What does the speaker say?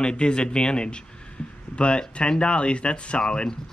A disadvantage. But $10, that's solid.